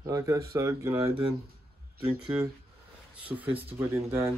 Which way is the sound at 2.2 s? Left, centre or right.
Centre.